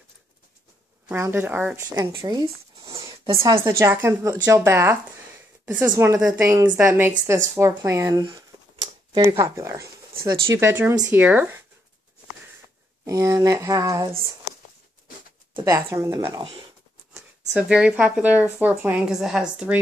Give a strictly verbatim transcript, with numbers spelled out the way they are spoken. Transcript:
Rounded arch entries. This has the Jack and Jill bath. This is one of the things that makes this floor plan very popular. So the two bedrooms here, and it has the bathroom in the middle. So very popular floor plan because it has three.